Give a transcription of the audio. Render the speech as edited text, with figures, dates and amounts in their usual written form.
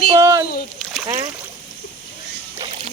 Pon. Ha?